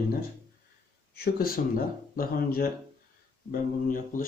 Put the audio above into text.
Şu kısımda daha önce ben bunun yapılış